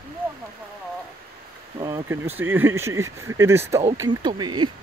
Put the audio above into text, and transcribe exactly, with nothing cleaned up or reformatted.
Uh, can you see? She, it is talking to me.